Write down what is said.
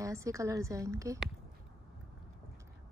ऐसे कलर्स हैं इनके।